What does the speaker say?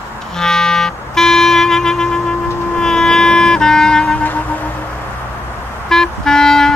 (no speech)